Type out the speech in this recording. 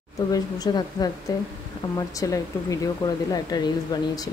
তো বেশ বসে থাকতে থাকতে আমার ছেলে একটু ভিডিও করে দিল, একটা রিলস বানিয়েছিল।